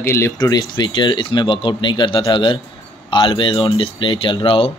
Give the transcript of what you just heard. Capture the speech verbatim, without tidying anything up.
कि lift to wrist feature इसमें workout नहीं करता था अगर always on display चल रहा हो।